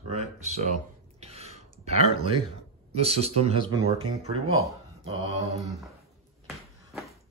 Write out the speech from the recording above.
Right, so apparently this system has been working pretty well.